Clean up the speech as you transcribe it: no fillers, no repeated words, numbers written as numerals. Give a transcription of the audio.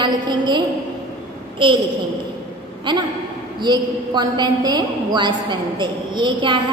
लिखेंगे? ए लिखेंगे, है ना। ये कौन पहनते हैं? बॉयज पहनते हैं। ये क्या है?